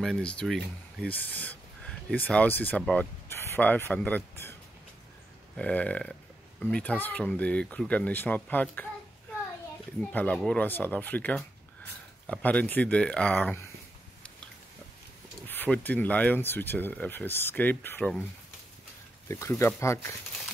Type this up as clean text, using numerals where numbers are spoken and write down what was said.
Man is doing. His house is about 500 meters from the Kruger National Park in Phalaborwa, South Africa. Apparently there are 14 lions which have escaped from the Kruger Park.